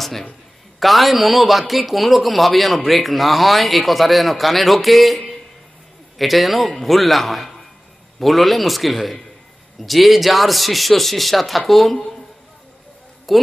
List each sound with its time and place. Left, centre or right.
0.0 s a man's voice: centre
13.3 s a man's voice: centre